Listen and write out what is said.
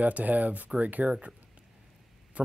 Have to have great character.